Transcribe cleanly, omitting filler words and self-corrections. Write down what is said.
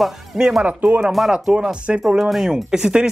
Meia maratona, maratona, sem problema nenhum. Esse tênis